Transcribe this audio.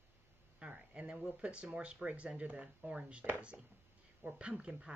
All right, and then we'll put some more sprigs under the orange daisy, or pumpkin pie.